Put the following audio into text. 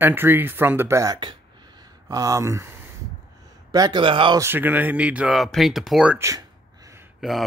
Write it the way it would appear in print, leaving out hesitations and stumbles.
Entry from the back. Back of the house, you're going to need to paint the porch.